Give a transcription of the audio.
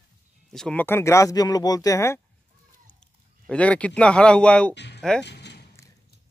इसको मक्खन ग्रास भी हम लोग बोलते हैं। ये देख रहे कितना हरा हुआ है।